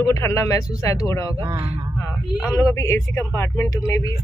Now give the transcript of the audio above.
को ठंडा महसूस शायद हो रहा होगा। हाँ, हम लोग अभी एसी कंपार्टमेंट में भी।